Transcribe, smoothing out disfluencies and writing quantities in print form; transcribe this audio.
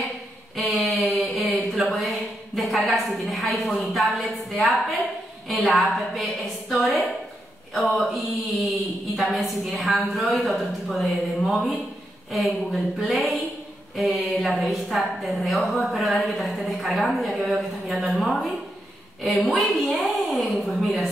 Te lo puedes descargar si tienes iPhone y tablets de Apple en la App Store y también si tienes Android, otro tipo de móvil, en Google Play, la revista De Reojo. Espero, Dani, que te la estés descargando, ya que veo que estás mirando el móvil. Muy bien, pues mira,